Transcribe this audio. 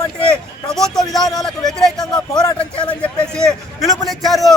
ప్రభుత్వ విధానాలకు వ్యతిరేకంగా పోరాటం చేయాలని చెప్పేసి పిలుపునిచ్చారు.